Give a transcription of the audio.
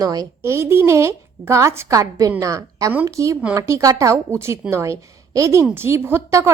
নয়। এই দিনে গাছ কাটবেন না, এমনকি মাটি কাটাও উচিত নয়। এই দিন জীব হত্যা।